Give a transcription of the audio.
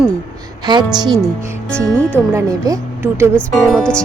হ্যাঁ, চিনি তোমরা নেবে 2 টেবিল স্পুনের মতো।